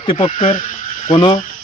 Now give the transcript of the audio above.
কর্তৃপক্ষের কোনো।